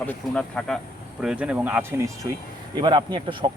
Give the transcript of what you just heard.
প্রুনার থাকা প্রয়োজন এবং আছে নিশ্চয়ই। এবার আপনি একটা শক্ত